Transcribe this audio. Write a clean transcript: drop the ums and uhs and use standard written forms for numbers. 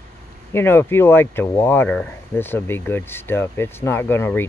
You know, if you like to water, this will be good stuff. It's not going to